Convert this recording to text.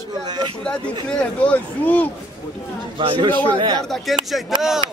Meu jurado em 3, 2, 1. Valeu, Chulé. 1 a 0 daquele jeitão.